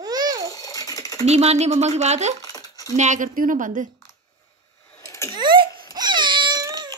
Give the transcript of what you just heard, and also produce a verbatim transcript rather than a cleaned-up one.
नहीं माननी मम्मा की बात, मैं करती हूँ ना बंद।